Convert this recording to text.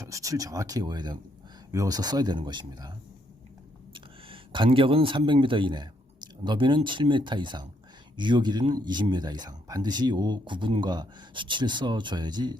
수치를 정확히 외워서 써야 되는 것입니다. 간격은 300m 이내, 너비는 7m 이상, 유효 길이는 20m 이상. 반드시 요 구분과 수치를 써줘야지.